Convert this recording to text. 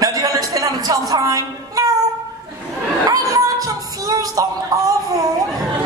Now, do you understand how to tell time? No. I'm more confused than ever.